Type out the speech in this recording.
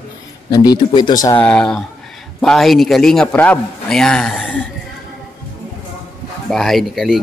Nandito po ito sa bahay ni Kalingap Rab. Ayan. Bahay ni Kalingap.